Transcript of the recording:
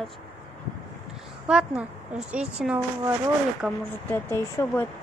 Ладно, ждите нового ролика, может, это еще будет.